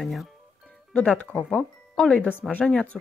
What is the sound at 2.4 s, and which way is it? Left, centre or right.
Speech, centre.